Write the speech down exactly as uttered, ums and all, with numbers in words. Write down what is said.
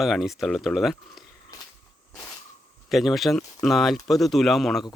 ഈ സ്ഥലത്തുള്ളത്. കഴിഞ്ഞ വർഷം നാൽപ്പത് തുലാം ഉണക്ക.